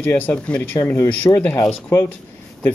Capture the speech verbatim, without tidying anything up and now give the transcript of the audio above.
J S Subcommittee chairman who assured the House, quote, that